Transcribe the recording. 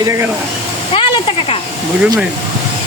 হ্যাঁ লতা কাকা। বুঝলেন?